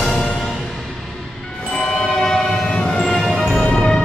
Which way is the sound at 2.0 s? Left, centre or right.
Centre.